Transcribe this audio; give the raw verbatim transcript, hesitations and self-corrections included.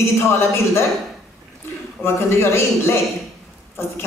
Digitala bilder. Och man kunde göra inlägg. Fast det